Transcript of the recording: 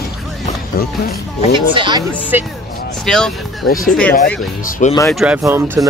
Okay. I can sit still. We'll see what happens. We might drive home tonight.